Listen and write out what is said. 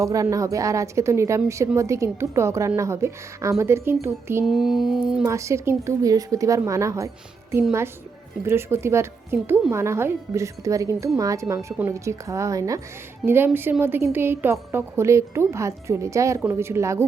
টক রান্না হবে। আর আজকে তো নিরামিষের মধ্যে কিন্তু টক রান্না হবে। আমাদের কিন্তু 3 মাসের কিন্তু বৃহস্পতিবার মানা হয়, 3 মাস বৃহস্পতিবার কিন্তু মানা হয়। বৃহস্পতিবারে কিন্তু মাছ মাংস কোনো কিছুই খাওয়া হয় না। নিরামিষের মধ্যে কিন্তু এই টক টক হলে একটু ভাত চলে যায়, আর কোনো কিছু লাগুক।